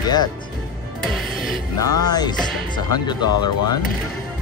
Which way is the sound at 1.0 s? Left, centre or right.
Centre.